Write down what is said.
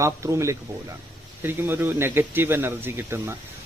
ബാത്റൂമിലേക്ക് പോകലാണ്. ശരിക്കും ഒരു നെഗറ്റീവ് എനർജി കിട്ടുന്ന.